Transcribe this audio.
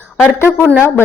अर्थपूर्ण.